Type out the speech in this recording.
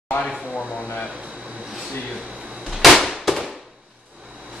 Body form on that. You can see it.